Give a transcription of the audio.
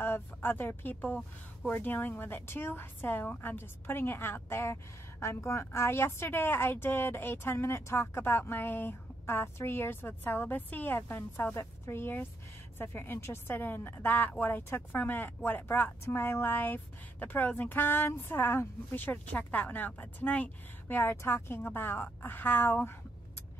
Of other people who are dealing with it too. So I'm just putting it out there. Yesterday I did a 10-minute talk about my 3 years with celibacy. I've been celibate for 3 years. So if you're interested in that, what I took from it, what it brought to my life, the pros and cons, be sure to check that one out. But tonight we are talking about how